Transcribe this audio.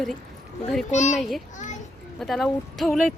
घरी कोण नाही आहे, मग त्याला उठवलंय.